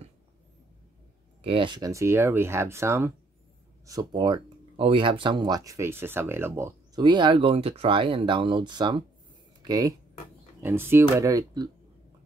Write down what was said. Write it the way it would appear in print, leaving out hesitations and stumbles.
Okay, as you can see here, we have some support, or we have some watch faces available. So we are going to try and download some, okay, and see whether it